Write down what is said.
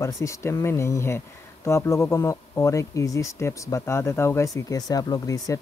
पर सिस्टम में नहीं है। तो आप लोगों को मैं और एक इजी स्टेप्स बता देता हूँ गाइस कि कैसे आप लोग रीसेट।